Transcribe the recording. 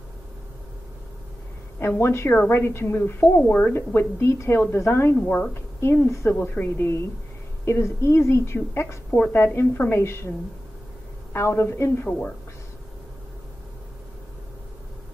And once you're ready to move forward with detailed design work in Civil 3D, it is easy to export that information out of InfraWorks.